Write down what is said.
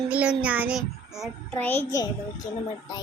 എങ്കിലും ഞാൻ ട്രൈ ചെയ്ത് നോക്കിയാണ് മിഠായി.